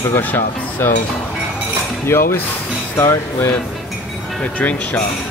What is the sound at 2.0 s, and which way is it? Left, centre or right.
Speech, left.